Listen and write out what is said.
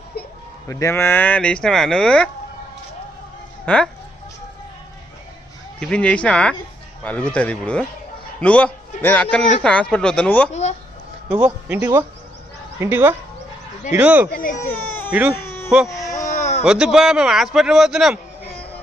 ఉద్యమా లేచినావా నువ్వు? టిఫిన్ చేసినావా? మలుగుతుంది ఇప్పుడు. నువ్వు నేను అక్కడ నుంచి హాస్పిటల్ వద్దా? నువ్వు నువ్వు ఇంటికి పో, ఇంటికి పో, ఇడు ఇడు పో, వద్దు పో, మేము హాస్పిటల్ పోతున్నాం.